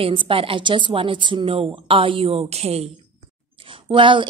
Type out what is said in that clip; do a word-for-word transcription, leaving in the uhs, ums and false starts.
But I just wanted to know, are you okay? Well,